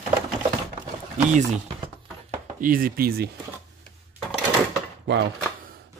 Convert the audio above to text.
Easy. Easy peasy. Wow.